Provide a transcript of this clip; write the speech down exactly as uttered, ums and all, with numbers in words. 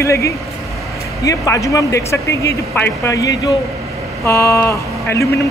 मिलेगी। ये बाजू में हम देख सकते हैं कि ये जो पाइप है, ये जो एल्यूमिनियम।